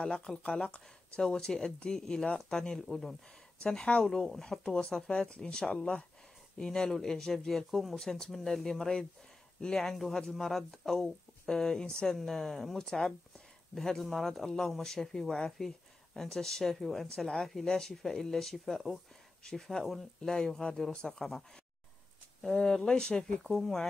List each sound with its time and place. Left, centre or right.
0.4 s speech: centre
3.6 s speech: centre
4.0 s speech: centre
23.4 s speech: centre